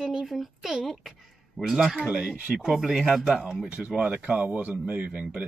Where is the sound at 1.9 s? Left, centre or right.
Centre.